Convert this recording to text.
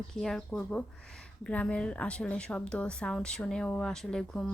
কি আর করব, গ্রামের আসলে শব্দ সাউন্ড শুনে ও আসলে ঘুম।